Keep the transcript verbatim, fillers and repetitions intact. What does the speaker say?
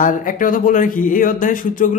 আর একটা কথা বলে রাখি, এই অধ্যায়ের সূত্রগুলো।